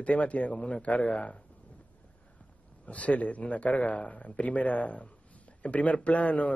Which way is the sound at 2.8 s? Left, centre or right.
Left.